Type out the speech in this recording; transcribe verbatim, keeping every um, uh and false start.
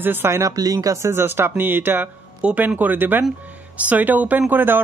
যে sign up link আছে, just আপনি এটা ওপেন করে দেবেন। সো এটা ওপেন করে দেওয়ার